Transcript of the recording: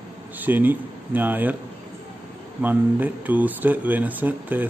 ശനി, ഞായർ, Monday, Tuesday, Wednesday, Thursday.